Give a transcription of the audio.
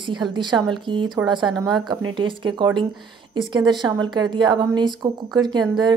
सी हल्दी शामिल की, थोड़ा सा नमक अपने टेस्ट के अकॉर्डिंग इसके अंदर शामिल कर दिया। अब हमने इसको कुकर के अंदर।